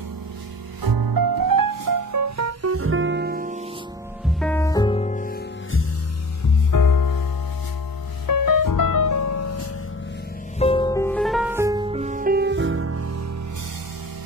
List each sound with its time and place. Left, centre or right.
0.8 s music: right
4.4 s music: centre; by 5.4 s left
6.7 s music: left
8.3 s music: left
10.6 s music: centre; by 13.2 s right